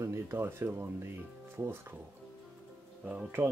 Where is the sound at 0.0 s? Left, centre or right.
Right.